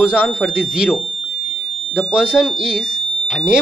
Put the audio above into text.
Goes on for the 0. The person is unable.